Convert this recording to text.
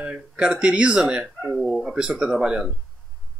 Caracteriza, né, a pessoa que está trabalhando.